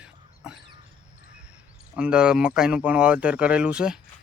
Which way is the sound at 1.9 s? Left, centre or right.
Centre.